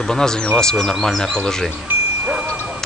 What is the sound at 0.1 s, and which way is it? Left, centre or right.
Speech, centre.